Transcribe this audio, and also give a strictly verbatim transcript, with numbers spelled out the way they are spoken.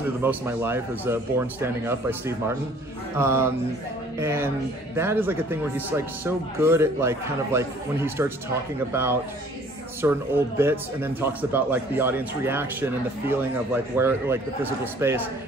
To the most of my life is uh, Born Standing Up by Steve Martin. Um, and that is like a thing where he's like so good at like kind of like when he starts talking about certain old bits and then talks about like the audience reaction and the feeling of like where like the physical space.